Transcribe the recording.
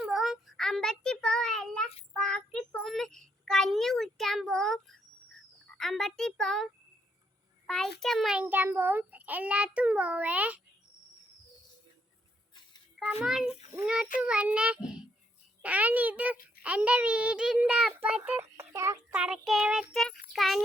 പോവും, അമ്പലത്തിൽ പോവും, എല്ലാം പാർക്കിൽ പോവും, കഞ്ഞി കുടിക്കാൻ പോവും, അമ്പലത്തിൽ പോവും, പൈസ വാങ്ങിക്കാൻ പോവും, എല്ലാത്തും പോവേ. കമോൺ, ഇങ്ങോട്ട് വന്നേ. ഞാനിത് എന്റെ വീടിന്റെ അപ്പുറത്ത് കടക്കേ വെച്ച കനി.